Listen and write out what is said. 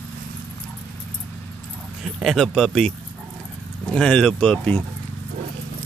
Hello, puppy. Hello, puppy.